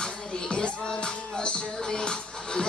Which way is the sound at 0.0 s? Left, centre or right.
Left.